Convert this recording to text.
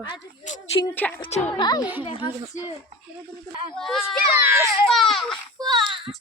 Ching chak ching.